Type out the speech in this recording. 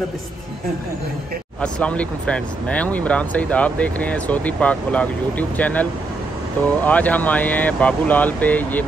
अस्सलाम वालेकुम फ्रेंड्स, मैं हूं इमरान सईद, आप देख रहे हैं सऊदी पाक vlog YouTube channel. तो आज हम आए हैं बाबूलाल पे। ये।